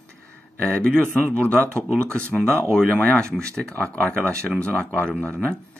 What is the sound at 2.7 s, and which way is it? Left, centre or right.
Speech, centre.